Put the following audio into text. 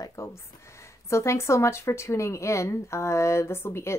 That goes. So thanks so much for tuning in. This will be it.